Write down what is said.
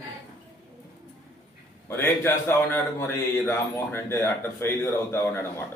మరి ఏం చేస్తా ఉన్నాడు మరి ఈ రామ్మోహన్ అంటే అట్ట ఫెయిల్యూర్ అవుతా ఉన్నాడు అన్నమాట.